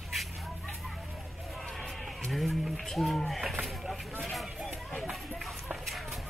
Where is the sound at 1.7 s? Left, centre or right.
Centre.